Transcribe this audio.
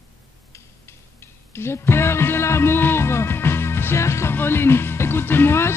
J'ai peur de l'amour. Chère Caroline, écoutez-moi.